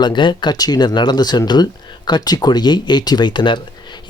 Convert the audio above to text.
முழங்க கட்சியினர் நடந்து சென்று கட்சிக் கொடியை ஏற்றி வைத்தனர்.